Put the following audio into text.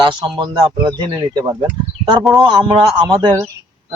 তার সম্বন্ধে আপনারা জেনে নিতে পারবেন। তারপরেও আমরা আমাদের।